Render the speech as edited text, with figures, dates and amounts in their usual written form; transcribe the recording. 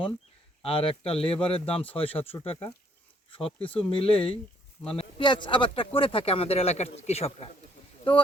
আর একটা লেবারের দাম 600-700 টাকা, সব কিছু মিলেই মানে পেঁয়াজ আবাদটা করে থাকে আমাদের এলাকার কৃষকরা। তো।